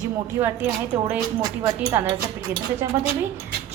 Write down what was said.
जी मोठी वाटी आहे तेवढं एक मोठी वाटी तांदळाचं पीठ घेतलं. त्याच्यामध्ये मी.